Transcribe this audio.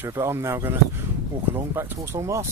But I'm now going to walk along back towards Long Marston.